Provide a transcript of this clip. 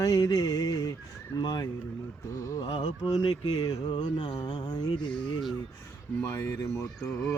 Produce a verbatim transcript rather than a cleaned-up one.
রে, মায়ের মতো আপন কেহ নাই রে, মায়ের মতো।